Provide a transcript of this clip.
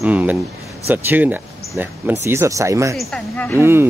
มันสดชื่นอ่ะนะมันสีสดใสมาก สีสันค่ะ